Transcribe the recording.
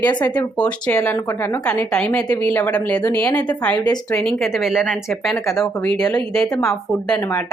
Videos అయితే post చేయాలనుకుంటాను, కానీ time అయితే వీలవ్వడం లేదు. నేనైతే 5 డేస్ ట్రైనింగ్ అయితే వెళ్ళానని చెప్పాను కదా ఒక వీడియోలో. ఇదైతే మా ఫుడ్ అనమాట.